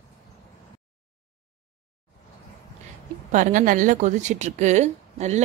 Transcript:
பாருங்கள், நல்லா கொதிச்சிட்ருக்கு. நல்லா.